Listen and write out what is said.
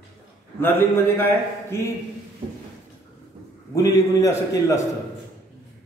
Knurling म्हणजे काय की गुणिले गुणिले असं केलेलं असतं.